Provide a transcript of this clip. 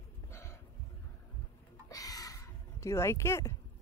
Do you like it?